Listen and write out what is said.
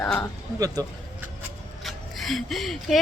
ಗೊತ್ತು.